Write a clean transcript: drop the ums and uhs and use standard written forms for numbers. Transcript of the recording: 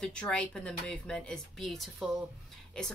The drape and the movement is beautiful. It's a